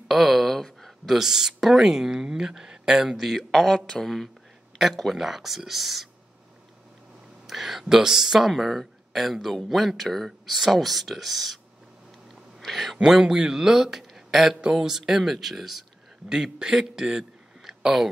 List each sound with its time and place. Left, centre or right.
0.1 s speech: centre
3.3 s speech: centre
7.4 s a sound: centre
7.8 s speech: centre
8.5 s speech: centre
13.0 s speech: centre
14.6 s speech: centre
16.3 s a man's voice: centre